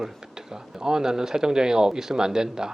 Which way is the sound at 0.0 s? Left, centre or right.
Centre.